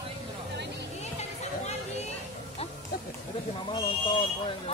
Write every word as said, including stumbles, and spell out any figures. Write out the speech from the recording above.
Itu si Mama nonton, kok yang.